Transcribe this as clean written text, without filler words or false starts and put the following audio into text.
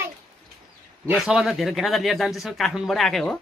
यहाँ सबभन्दा धेरै गाँजा लिएर जान्छ सबै काठमाडौँबाटै आएकै हो।